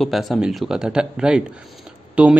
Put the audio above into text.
पैसा मिल चुका था, राइट। तो।